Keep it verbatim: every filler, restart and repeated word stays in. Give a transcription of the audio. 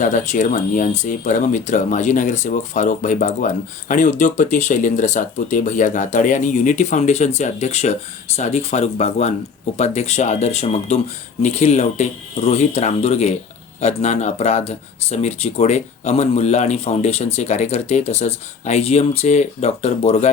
दादा चेअरमन यांचे परममित्र माजी नगरसेवक फारुखभाई बागवान आणि उद्योगपती शैलेंद्र सातपुते, भैया गाताडे आणि युनिटी फाउंडेशनचे अध्यक्ष सादिक फारुख बागवान, उपाध्यक्ष आदर्श मगदुम, निखिल लवटे, रोहित रामदुर्गे, अदनान अपराध, समीर चिकोडे, अमन मुल्ला आणि फाउंडेशनचे कार्यकर्ते तसंच I G एमचे doctor बोरगा.